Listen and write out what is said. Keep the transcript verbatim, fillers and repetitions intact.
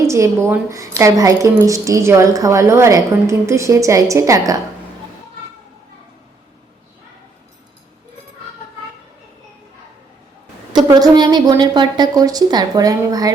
যে বোন তার ভাইকে মিষ্টি জল খাওয়ালো, আর এখন কিন্তু সে চাইছে টাকা। তো প্রথমে আমি বোনের পার্টটা করছি, তারপরে আমি ভাইয়ের।